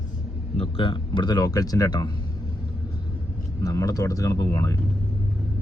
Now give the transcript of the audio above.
ഇതൊക്കെ ഇവിടുത്തെ ലോക്കൽസിന്റെ കേട്ടോ. നമ്മളെ തോട്ടത്തിലാണ് ഇപ്പോൾ പോണത്.